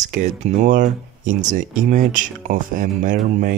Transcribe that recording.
Cat Noir in the image of a mermaid.